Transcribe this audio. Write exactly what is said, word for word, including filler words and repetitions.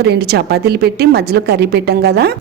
రెండు చపాతీలు పెట్టి మధ్యలో కర్రీ పెట్టాం కదా.